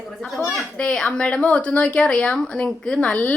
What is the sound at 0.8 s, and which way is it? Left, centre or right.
A woman's voice, centre.